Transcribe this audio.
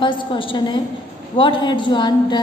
First question है, what had Juan done?